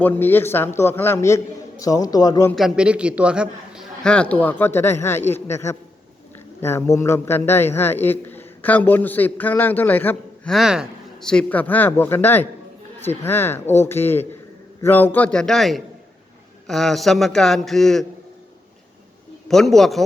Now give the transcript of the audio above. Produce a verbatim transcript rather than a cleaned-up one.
บนมี x สามตัวข้างล่างมี x สองตัวรวมกันเป็น x กี่ตัวครับห้าตัวก็จะได้ ห้าเอ็กซ์ นะครับ นะมุมรวมกันได้ ห้าเอ็กซ์ ข้างบน สิบ ข้างล่างเท่าไหร่ครับห้า สิบ กับ ห้า บวกกันได้ สิบห้า โอเค เราก็จะได้ สมการคือ ผลบวกของ